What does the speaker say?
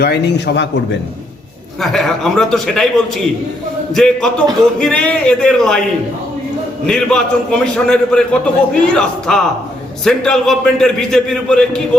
Joining সভা করবেন। আমরা তো সেটাই বলছি যে কত গভীরে এদের লাইন, নির্বাচন কমিশনের উপরে কত গভীর আস্থা, সেন্ট্রাল গভর্নমেন্টের বিজেপির উপরে কি।